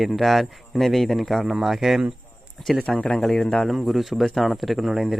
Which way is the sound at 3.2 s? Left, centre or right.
Centre.